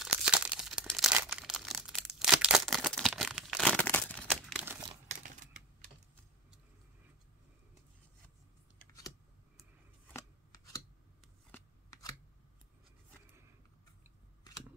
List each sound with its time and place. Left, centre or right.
0.0 s crumpling: centre
5.0 s crumpling: right
10.1 s scissors: centre
11.5 s shuffling cards: centre